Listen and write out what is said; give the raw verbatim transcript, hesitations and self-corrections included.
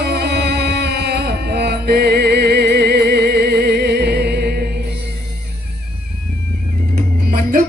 മഞ്ഞൾ.